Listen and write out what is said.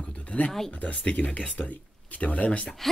ことでね、また素敵なゲストに来てもらいました。